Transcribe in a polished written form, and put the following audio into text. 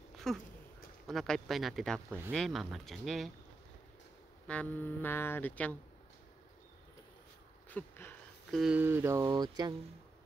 お腹いっぱいになって抱っこやね、まんまるちゃんね。まんまるちゃん。くろちゃん。